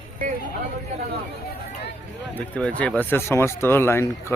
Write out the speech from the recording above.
দেখতে পাচ্ছি বাসের সমস্ত লাইন।